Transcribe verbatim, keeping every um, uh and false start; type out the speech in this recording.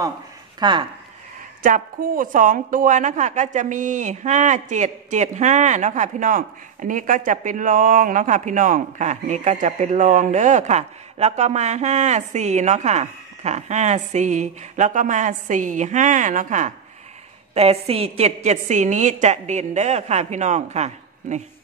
ค่ะ จับคู่สองตัวนะคะ ก็จะมีห้าเจ็ดเจ็ดห้าเนาะค่ะพี่น้อง อันนี้ก็จะเป็นรองเนาะค่ะพี่น้องค่ะ นี่ก็จะเป็นรองเด้อค่ะ แล้วก็มาห้าสี่เนาะค่ะ ค่ะห้าสี่แล้วก็มาสี่ห้าเนาะค่ะ แต่สี่เจ็ดเจ็ดสี่นี้จะเด่นเด้อค่ะพี่น้องค่ะนี่